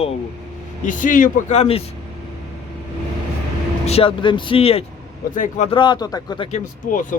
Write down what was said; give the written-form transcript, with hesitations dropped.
І сію поки місь. Зараз будемо сіяти оцей квадрат отак, отаким способом.